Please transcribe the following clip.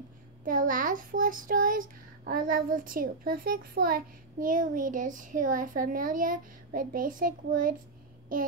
The last four stories are level 2, perfect for new readers who are familiar with basic words and